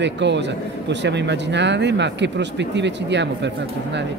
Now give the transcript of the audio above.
Cosa possiamo immaginare, ma che prospettive ci diamo per far tornare